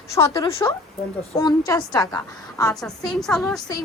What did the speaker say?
1750 টাকা। আচ্ছা, same salwar, same.